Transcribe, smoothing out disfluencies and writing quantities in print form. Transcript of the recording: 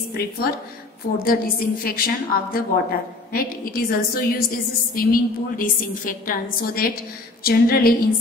Prefer for the disinfection of the water, right? It is also used as a swimming pool disinfectant, so that generally in